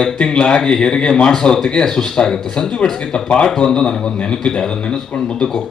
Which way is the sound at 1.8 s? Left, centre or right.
Left.